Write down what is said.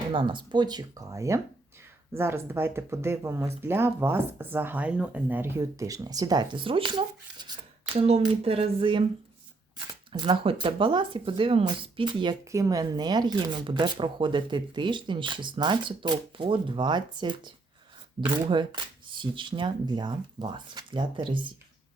Вона нас почекає. Зараз давайте подивимось для вас загальну енергію тижня. Сідайте зручно, шановні Терези. Знаходьте баланс і подивимось, під якими енергіями буде проходити тиждень з 16 по 22 січня для вас, для Терезів.